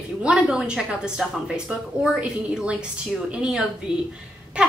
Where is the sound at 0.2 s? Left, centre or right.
Centre.